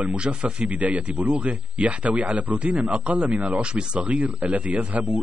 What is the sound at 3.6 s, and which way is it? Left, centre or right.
Speech, right.